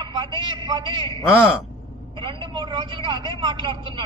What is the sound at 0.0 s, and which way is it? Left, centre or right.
A man's voice, centre.